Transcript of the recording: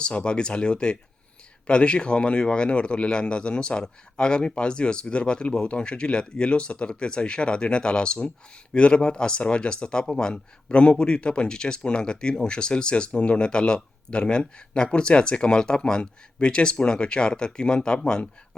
सहभागी झाले होते. प्रादेशिक हवामान विभागाने वर्तवलेल्या अंदाजानुसार आगामी 5 दिवस विदर्भातील बहुतांश जिल्ह्यात येलो सतर्कतेचा इशारा देण्यात आला असून विदर्भात आज सर्वात जास्त तापमान ब्रह्मपुरी इथं 45.3 अंश सेल्सिअस नोंदवण्यात आलं. दरम्यान नागपूरचे आजचे कमाल तापमान 42.4 तर किमान तापमान.